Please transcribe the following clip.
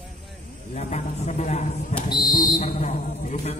8-11 dari tim Perpok.